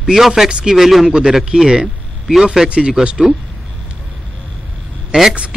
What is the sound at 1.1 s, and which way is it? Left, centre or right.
Speech, centre.